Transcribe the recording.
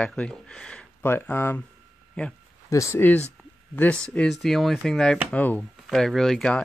Exactly. But yeah, this is the only thing that I really got.